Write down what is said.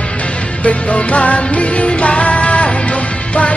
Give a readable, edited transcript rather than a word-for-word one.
Ven, toma mi mano.